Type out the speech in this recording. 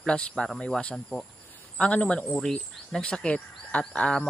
Plus para maiwasan po ang anuman uri ng sakit at.